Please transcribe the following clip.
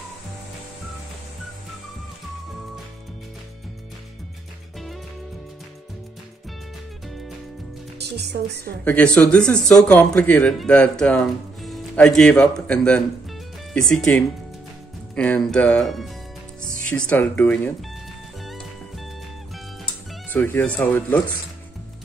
She's so smart. Okay, so this is so complicated that I gave up, and then Issy came and she started doing it. So here's how it looks.